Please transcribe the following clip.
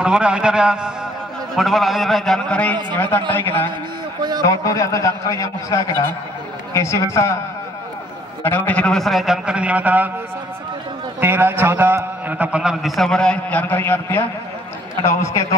Football आयोजन रे जानकारी एमेतान ताइकेना। दो रे जानकारी एम केसी बेसा अडे चिटु बेसा जानकारी एमेतान 13, 14 15 दिसंबर जानकारी यार पिया। और उसके।